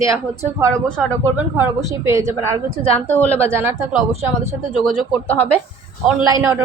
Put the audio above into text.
দেওয়া হচ্ছে। ঘরে বসে অর্ডার করবেন, ঘরে বসেই পেয়ে যাবেন। আর কিছু জানতে হলে বা জানার থাকলে অবশ্যই আমাদের সাথে যোগাযোগ করতে হবে। অনলাইনে অর্ডার।